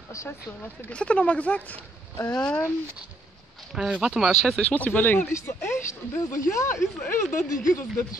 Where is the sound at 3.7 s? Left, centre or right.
Centre.